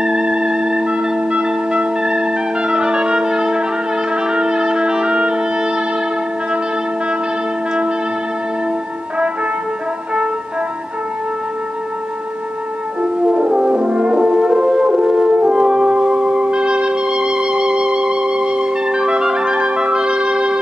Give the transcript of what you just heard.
(no speech)